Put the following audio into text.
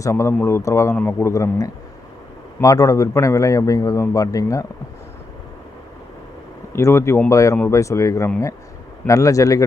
சம்மதம் முழு உத்தரவாதம் நம்ம கொடுக்குறோமுங்க. மாட்டோட விற்பனை விலை அப்படிங்கிறது வந்து பார்த்திங்கன்னா 29,000 ரூபாய் சொல்லியிருக்கிறோமுங்க. நல்ல ஜல்லிக்கட்டு.